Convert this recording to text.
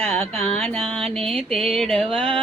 કાનાને તેડવા.